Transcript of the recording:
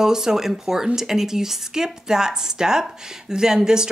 So important. And if you skip that step, then this